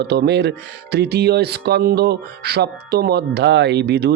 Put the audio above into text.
ভাগবতমের তৃতীয় স্কন্ধ সপ্তম অধ্যায় বিদুর।